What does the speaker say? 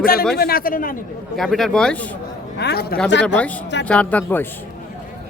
চাইলে নিবে, না চাইলে না নিবে। গাভীটার বয়স? হ্যাঁ? গাভীটার বয়স 4 দাঁত বয়স।